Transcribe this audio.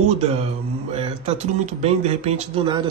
Muda, tá tudo muito bem, de repente, do nada.